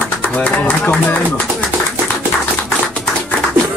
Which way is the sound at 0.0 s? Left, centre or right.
Left.